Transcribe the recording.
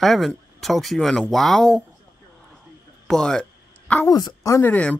I haven't talked to you in a while, but I was under the